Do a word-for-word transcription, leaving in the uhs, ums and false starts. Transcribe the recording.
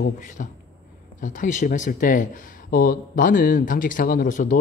적어봅시다. 자, 타깃 실험했을 때, 어, 나는 당직 사관으로서 너.